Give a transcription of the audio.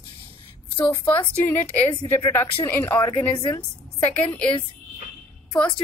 So first unit is reproduction in organisms. Second is first